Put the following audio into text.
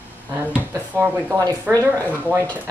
And before we go any further, I'm going to